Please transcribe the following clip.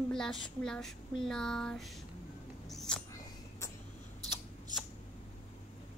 Blush, blush, blush.